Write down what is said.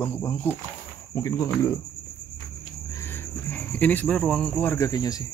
Bangku-bangku. Mungkin gue ngambil. Ini sebenarnya ruang keluarga kayaknya sih.